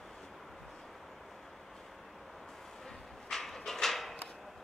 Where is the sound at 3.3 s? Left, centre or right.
Centre.